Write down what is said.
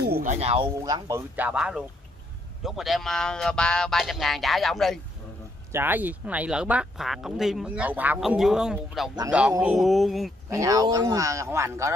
Cả nhà con rắn bự trà bá luôn. Chút mà đem 300 ngàn trả cho ông đi. Trả gì? Cái này lỡ bác phạt ông thêm. Phạt ông vừa không? Đầu quýnh đòn luôn. Cả nhà rắn hổ hành coi đó.